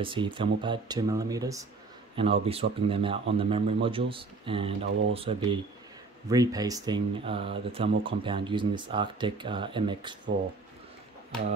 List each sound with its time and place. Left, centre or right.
0.0 s speech: right